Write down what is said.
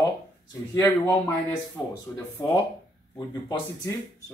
So here we want minus 4. So the 4 would be positive. So